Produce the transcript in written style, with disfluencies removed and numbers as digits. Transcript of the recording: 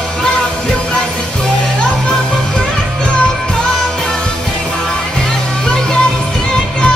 My pure plastic sweat, up for crystals, come down, take my hand. We're getting sick.